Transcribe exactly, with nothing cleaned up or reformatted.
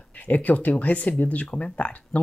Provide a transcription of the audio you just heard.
É o que eu tenho recebido de comentário. Não.